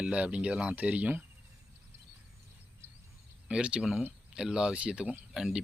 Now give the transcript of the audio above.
இல்லை அப்படிங்கிறதெல்லாம் தெரியும். முயற்சி பண்ணுவோம் எல்லா விஷயத்துக்கும் கண்டிப்பாக.